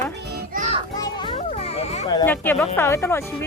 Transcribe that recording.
อยากเก็บรักษาไว้ตลอดชีวิต